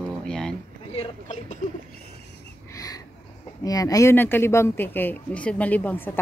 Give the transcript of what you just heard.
Ayan. Ayan, ayun nagkalibang te kay lisod malibang sa.